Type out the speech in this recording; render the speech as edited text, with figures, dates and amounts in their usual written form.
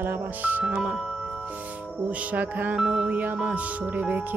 Ushakano Yama.